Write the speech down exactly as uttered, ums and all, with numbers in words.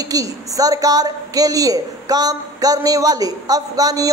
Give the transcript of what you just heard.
अमेरिकी सरकार के लिए काम करने वाले अफगानियों।